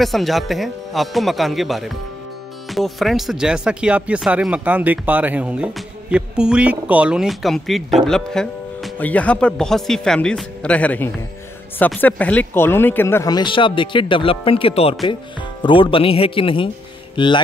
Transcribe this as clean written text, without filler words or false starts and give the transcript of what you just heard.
समझाते हैं आपको मकान के बारे में। तो फ्रेंड्स, जैसा कि आप ये सारे मकान देख पा रहे होंगे, ये पूरी colony complete develop है और यहाँ पर बहुत सी फैमिलीज रह रही हैं। सबसे पहले कॉलोनी के अंदर हमेशा आप देखिए डेवलपमेंट के तौर पे रोड बनी है कि नहीं, लाइट।